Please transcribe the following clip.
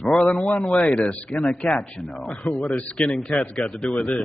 More than one way to skin a cat, you know. What has skinning cats got to do with this?